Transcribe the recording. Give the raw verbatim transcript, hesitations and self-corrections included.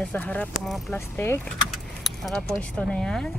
Sa harap ang mga plastic. Nakapwesto na yan.